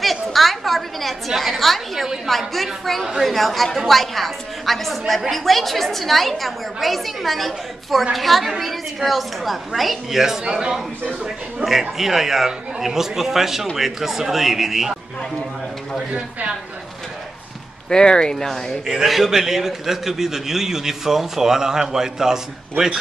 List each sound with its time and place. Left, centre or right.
0.0 s a woman's voice: centre
10.4 s a man's voice: centre
11.6 s a man's voice: centre
17.8 s speech: centre
19.0 s a man's voice: centre